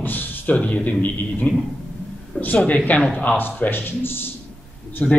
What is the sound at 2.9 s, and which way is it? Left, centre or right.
Speech, left.